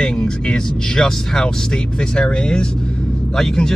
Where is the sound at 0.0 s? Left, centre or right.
Centre.